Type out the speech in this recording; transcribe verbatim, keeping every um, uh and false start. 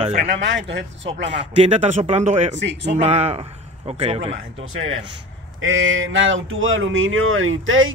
Frena más, entonces sopla más, pues. Tiende a estar soplando eh, Sí, sopla más. Ok, ok. Sopla más. Entonces, bueno. Eh, nada, un tubo de aluminio en intake.